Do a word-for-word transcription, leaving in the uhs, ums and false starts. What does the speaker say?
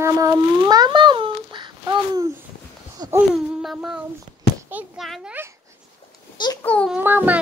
Mama, mama, um, um, mama, एक गाना, एक मामा।